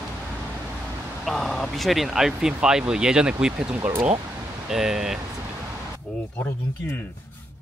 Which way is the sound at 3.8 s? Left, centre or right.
Right.